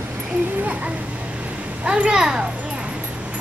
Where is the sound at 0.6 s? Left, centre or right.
Right.